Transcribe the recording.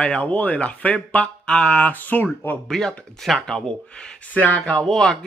Guayabó de la Felpa azul. Olvídate, se acabó. Se acabó aquí.